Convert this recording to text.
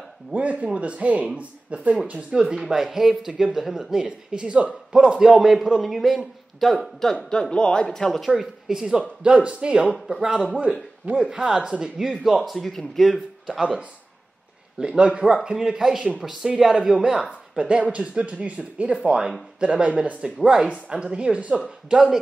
Working with his hands the thing which is good, that he may have to give to him that needeth. He says, look, put off the old man, put on the new man. Don't lie, but tell the truth. He says, look, don't steal, but rather work. Work hard so that you've got, so you can give to others. Let no corrupt communication proceed out of your mouth, but that which is good to the use of edifying, that it may minister grace unto the hearers. He says, look, don't let